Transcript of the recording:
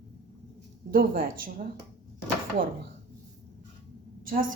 До вечора у формах. Час.